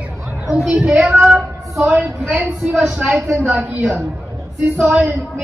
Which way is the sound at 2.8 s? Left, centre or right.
Centre.